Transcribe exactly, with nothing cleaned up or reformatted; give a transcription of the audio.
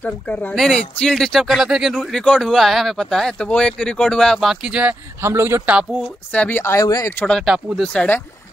कर रहा है। नहीं नहीं चील डिस्टर्ब कर रहा था, लेकिन रिकॉर्ड हुआ है, हमें पता है, तो वो एक रिकॉर्ड हुआ है। बाकी जो है हम लोग जो टापू से अभी आए हुए हैं, एक छोटा सा टापू उधर साइड है।